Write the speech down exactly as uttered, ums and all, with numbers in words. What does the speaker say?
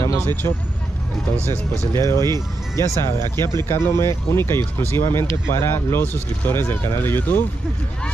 Hemos hecho. Entonces, pues el día de hoy, ya sabe, aquí aplicándome única y exclusivamente para los suscriptores del canal de YouTube.